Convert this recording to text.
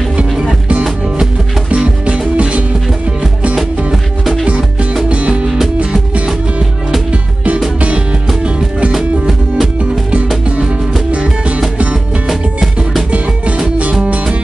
(no speech)